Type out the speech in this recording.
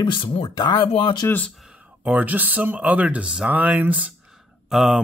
Maybe some more dive watches or just some other designs.